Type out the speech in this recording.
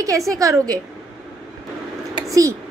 कैसे करोगे? सी।